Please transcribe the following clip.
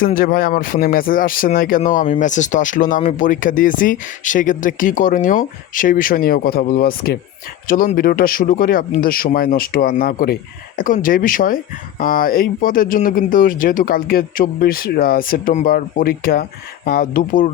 যে ভাই আমার ফোনে মেসেজ আসছে না কেন, আমি মেসেজ তো আসলো না, আমি পরীক্ষা দিয়েছি, সেই ক্ষেত্রে কী করণীয় সেই বিষয় নিয়েও কথা বলবো আজকে। চলুন ভিডিওটা শুরু করি, আপনাদের সময় নষ্ট আর না করে। এখন যে বিষয়, এই পদের জন্য কিন্তু যেহেতু কালকে 24 সেপ্টেম্বর পরীক্ষা দুপুর।